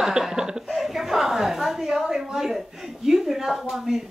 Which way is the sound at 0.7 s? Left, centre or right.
Centre.